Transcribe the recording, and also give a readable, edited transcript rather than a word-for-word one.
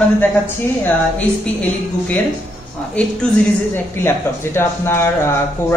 আপনাদের দেখাচ্ছি HP elite বুকের 82 সিরিজের একটি ল্যাপটপ, যেটা আপনার কোর।